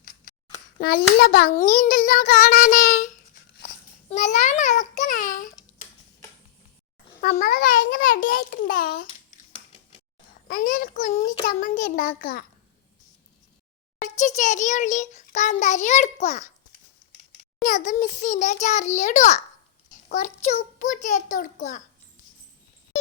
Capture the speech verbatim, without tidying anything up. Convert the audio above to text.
നല്ല ഭംഗിയുണ്ടല്ലോ കാണാനേ. നല്ലോണം ഇളക്കണേ. നമ്മളെ കഴിഞ്ഞ് റെഡി ആയിട്ടുണ്ടേ. അതിനൊരു കുഞ്ഞു ചമ്മന്തി ഉണ്ടാക്കുക. കുറച്ച് ചെറിയ ഉള്ളി കാന്താരി എടുക്കുക. ഇനി അത് മിക്സിന്റെ ജാറിൽ ഇടുക. കുറച്ച് ഉപ്പ് ചേർത്ത് കൊടുക്കുക.